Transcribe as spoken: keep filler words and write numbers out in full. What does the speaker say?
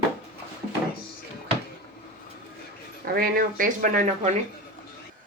હવે એને પેસ્ટ બનાવી નાખવાની.